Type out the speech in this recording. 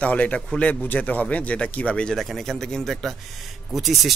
তাহলে এটা খুলে বুঝাতে হবে যে এটা কীভাবে। এই যে দেখেন এখান থেকে কিন্তু একটা কুচি।